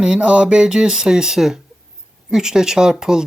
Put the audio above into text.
Örneğin ABC sayısı 3 ile çarpıldığında.